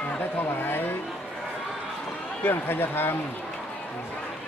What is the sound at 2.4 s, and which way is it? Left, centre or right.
Speech, left.